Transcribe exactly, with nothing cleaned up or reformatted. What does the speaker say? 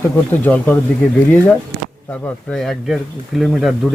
করতে জলকরের দিকে বেরিয়ে যায়। তারপর প্রায় এক দেড় কিলোমিটার দূরে।